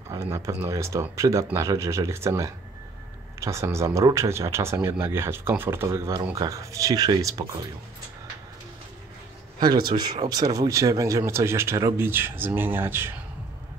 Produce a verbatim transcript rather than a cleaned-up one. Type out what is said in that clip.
Ale na pewno jest to przydatna rzecz, jeżeli chcemy czasem zamruczeć, a czasem jednak jechać w komfortowych warunkach, w ciszy i spokoju. Także cóż, obserwujcie, będziemy coś jeszcze robić, zmieniać.